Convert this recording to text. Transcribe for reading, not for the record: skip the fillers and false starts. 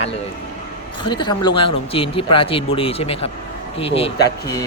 เลย เขาที่จะทำโรงงานขนมจีนที่ปราจีนบุรีใช่ไหมครับ ที่ ถูกจากคี